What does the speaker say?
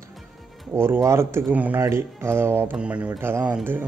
ஒரு வாரத்துக்கு முன்னாடி அதை ஓப்பன் பண்ணி விட்டால் தான் வந்து.